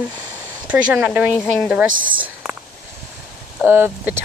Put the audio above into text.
Pretty sure I'm not doing anything the rest of the